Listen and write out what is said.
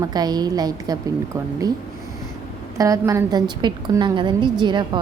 నిమ్మకాయ లైట్గా పిండుకోండి. తర్వాత మనం దంచి పెట్టుకున్నాం కదండి జీరా.